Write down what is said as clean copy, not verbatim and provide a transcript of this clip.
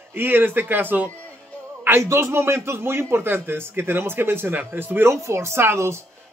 Y en este caso, hay dos momentos muy importantes que tenemos que mencionar. Estuvieron forzados.